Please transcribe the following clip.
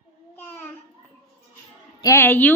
A U.